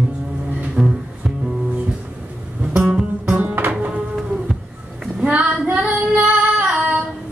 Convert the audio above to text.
Na na na na.